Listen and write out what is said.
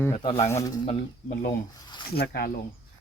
แต่ตอนหลังมันลง ราคาลง